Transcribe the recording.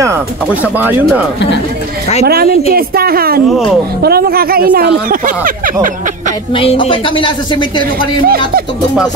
Ako'y sa Mayo na. Maraming piyestahan. Oo. Maraming makakainan. Saan pa? Oh. Kahit mainit. Abay, kami nasa sementeryo kanina, may natutugtog.